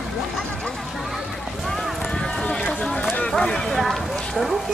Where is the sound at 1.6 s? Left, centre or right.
Centre.